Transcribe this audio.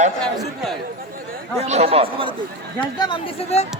Suman.